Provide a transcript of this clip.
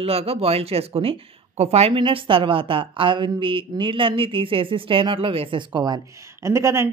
Boil చేసుకుని ఒక 5 minutes తర్వాత అవి నీళ్ళన్నీ తీసేసి స్ట్రైనర్లో వేసేసుకోవాలి. ఎందుకనంటే